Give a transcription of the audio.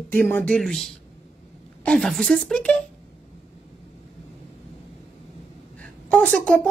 Demandez-lui. Elle va vous expliquer. On se comporte.